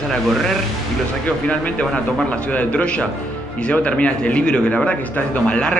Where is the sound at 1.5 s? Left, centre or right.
Centre.